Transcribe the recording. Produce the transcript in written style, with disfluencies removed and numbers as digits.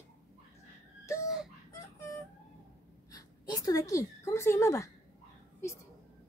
Tú. Esto de aquí, ¿cómo se llamaba? ¿Viste?